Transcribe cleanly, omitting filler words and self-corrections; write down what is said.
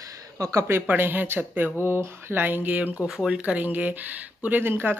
और कपड़े पड़े हैं छत पे, वो लाएंगे, उनको फोल्ड करेंगे। पूरे दिन का।